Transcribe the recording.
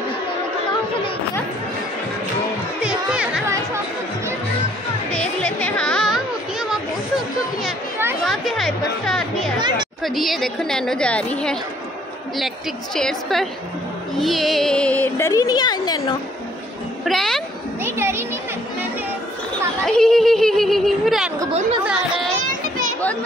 कहाँ से लेंगे? देखते हैं ना, देख लेते हैं। हाँ होती हैं वहाँ, बहुत शॉप्स होती हैं वहाँ पे, हाइपर स्टार भी है। तो जी ये देखो नैनो जा रही है इलेक्ट्रिक स्टेयर्स पर। ये डरी नहीं आज नैनो? रैन नहीं डरी नहीं, मैंने रैन को बहुत मजा आ रहा है, बहुत।